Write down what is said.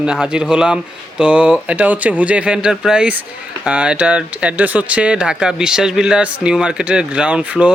হাজির হলাম। তো এটা হচ্ছে হুজাইফা এন্টারপ্রাইজ। এটার অ্যাড্রেস হচ্ছে ঢাকা বিশ্বাস বিল্ডার্স নিউ মার্কেটের গ্রাউন্ড ফ্লোর।